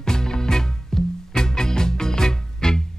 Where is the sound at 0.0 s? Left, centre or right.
Centre.